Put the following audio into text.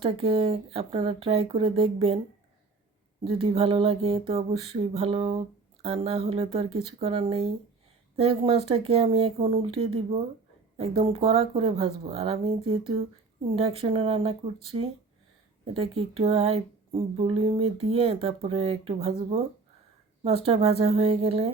এটাকে আপনারা ট্রাই করে দেখবেন, যদি ভালো লাগে তো অবশ্যই ভালো, আর না হলে তো আর কিছু করার নেই। যাই হোক, মাছটাকে আমি এখন উল্টিয়ে দিব, একদম কড়া করে ভাজবো। আর আমি যেহেতু ইন্ডাকশানে রান্না করছি, এটাকে একটু হাই ভলিউমে দিয়ে তারপরে একটু ভাজবো। মাছটা ভাজা হয়ে গেলে।